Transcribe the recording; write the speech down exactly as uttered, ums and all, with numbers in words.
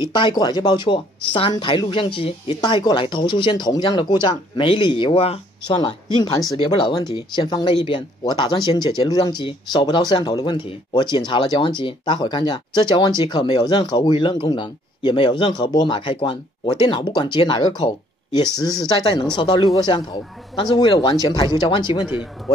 一带过来就报错，三台录像机一带过来都出现同样的故障，没理由啊！算了，硬盘识别不了问题，先放在一边。我打算先解决录像机收不到摄像头的问题。我检查了交换机，大伙看一下，这交换机可没有任何微认功能，也没有任何拨码开关。我电脑不管接哪个口，也实实在在能收到六个摄像头。但是为了完全排除交换机问题，我。